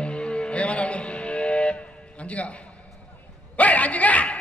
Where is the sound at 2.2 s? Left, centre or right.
Left.